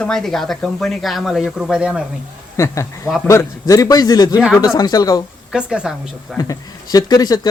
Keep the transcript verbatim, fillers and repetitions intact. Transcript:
माहिती का, आता कंपनी काय आम्हाला एक रुपया देणार नाही वापरायची. बरं, जरी पैसे दिले तुम्ही खोटं सांगशाल का हो? कस काय सांगू शकतो आम्ही? शेतकरी शेतकरी.